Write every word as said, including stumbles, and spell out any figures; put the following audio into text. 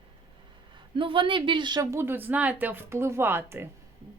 Ну, вони більше будуть, знаєте, впливати.